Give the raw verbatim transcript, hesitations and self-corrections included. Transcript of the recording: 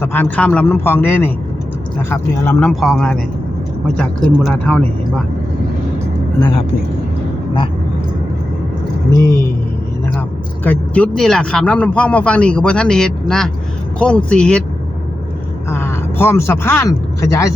สะพานข้ามลำน้ำพองได้นี่ นะครับเนี่ยลำน้ำพองอะไรเนี่ย มาจากคืนโบราณเท่านี่เห็นป่ะ นะครับนี่ นะ นี่นะครับก็จุดนี่แหละข้ามลำน้ำพองมาฟังนี่กับท่านเฮ็ดนะคงสีเฮ็ด อ่าพร้อมสะพานขยาย